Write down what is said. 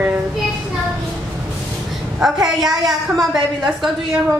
Here, Snowy. Okay, yeah, come on, baby. Let's go do your homework.